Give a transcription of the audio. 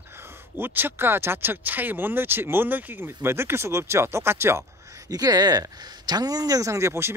우측과 좌측 차이 못 느낄 수가 없죠. 똑같죠. 이게 작년 영상제 보시면.